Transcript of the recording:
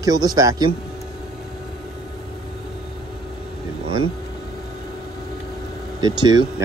Kill this vacuum. Did one. Did two.